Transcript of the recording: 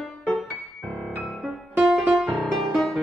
(no speech)